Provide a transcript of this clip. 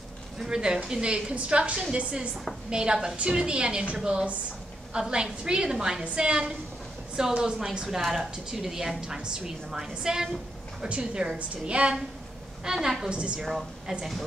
Remember, in the construction, this is made up of 2 to the n intervals of length 3 to the minus n. So those lengths would add up to 2 to the n times 3 to the minus n, or 2/3 to the n, and that goes to 0 as n goes.